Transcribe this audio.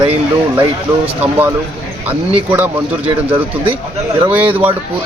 డ్రైన్లు, లైట్లు, స్తంభాలు అన్నీ కూడా మంజూరు చేయడం జరుగుతుంది. 25 వార్డు పూర్తి.